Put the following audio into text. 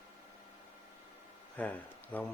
ลอง